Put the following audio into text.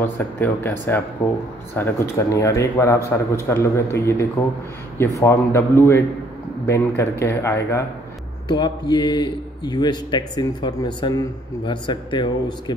समझ सकते हो कैसे आपको सारा कुछ करनी है। और एक बार आप सारा कुछ कर लोगे तो ये देखो, ये फॉर्म W-8BEN करके आएगा, तो आप ये US tax information भर सकते हो। उसके।